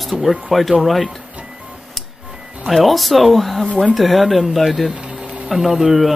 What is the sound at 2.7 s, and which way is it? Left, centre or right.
Speech, centre.